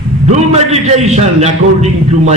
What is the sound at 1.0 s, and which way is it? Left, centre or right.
Speech, centre.